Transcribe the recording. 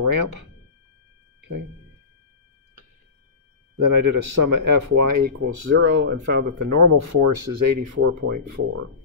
Ramp. Okay. Then I did a sum of Fy equals 0 and found that the normal force is 84.4.